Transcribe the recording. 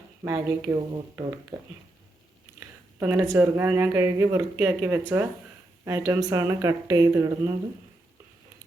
Maggi cube ഇട്ട് കൊടുക്കുക. അപ്പം അങ്ങനെ ചെറുങ്ങനെ ഞാൻ കഴുകി വൃത്തിയാക്കി വെച്ച ഐറ്റംസാണ് കട്ട് ചെയ്തിടുന്നത്.